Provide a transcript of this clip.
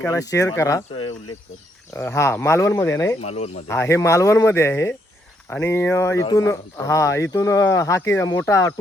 करा, शेअर करा. उल्लेख कर. हा मालवणमध्ये नाही? मालवणमध्ये. हा, हे मालवणमध्ये आहे आणि इथून हा की मोठा.